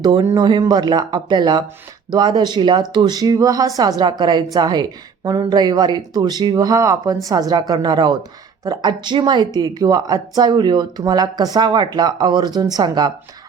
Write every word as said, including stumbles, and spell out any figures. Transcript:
दोन नोव्हेंबरला आपल्याला द्वादशीला तुळशी विवाह साजरा करायचा आहे, म्हणून रविवारी तुळशी विवाह आपण साजरा करणार आहोत. तर आजची माहिती किंवा आजचा व्हिडिओ तुम्हाला कसा वाटला आवर्जून सांगा.